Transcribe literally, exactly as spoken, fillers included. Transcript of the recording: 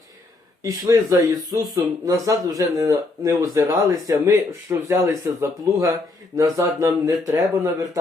Ішли за Ісусом, назад вже не, не озиралися. Ми, що взялися за плуга, назад нам не треба навертатися.